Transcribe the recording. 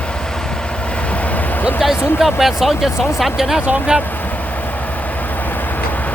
สนใจ 0982723752 ครับ